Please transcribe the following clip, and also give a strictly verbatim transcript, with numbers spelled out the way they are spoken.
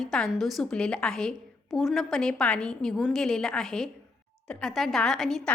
तांदूळ सुकलेलं आहे, पूर्णपणे पाणी निघून गेलेलं आहे. तर आता डाळ आणि